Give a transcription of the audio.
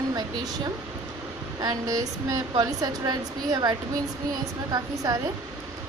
Magnesium and इसमें पॉलीसैचराइड्स भी है, विटामिन्स भी हैं इसमें काफ़ी सारे।